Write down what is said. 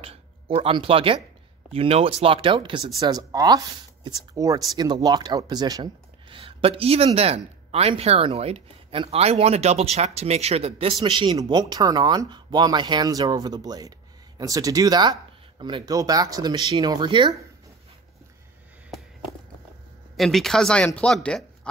Or unplug it. You know it's locked out because it says off, or it's in the locked out position. But even then, I'm paranoid and I want to double check to make sure that this machine won't turn on while my hands are over the blade. And so to do that, I'm going to go back to the machine over here. And because I unplugged it,